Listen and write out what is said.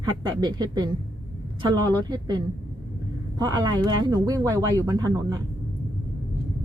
หัดแตะเบรกให้เป็น ชะลอรถให้เป็น เพราะอะไรเวลาที่หนูวิ่งไวๆอยู่บนถนนน่ะ